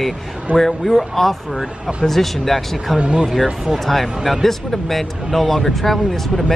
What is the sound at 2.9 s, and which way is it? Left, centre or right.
Speech, right.